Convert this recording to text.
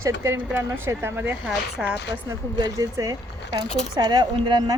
शेतकरी मित्रांनो, शेतामध्ये हात साफ असणं खूप गरजेचं आहे, कारण खूप साऱ्या उंदरांना.